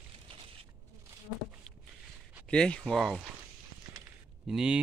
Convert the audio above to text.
Oke, wow. Ini